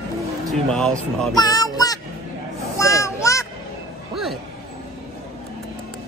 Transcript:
2 miles from Hobby Airport. So good. What?